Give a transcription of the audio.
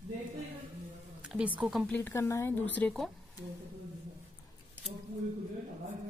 अब इसको कंप्लीट करना है दूसरे को।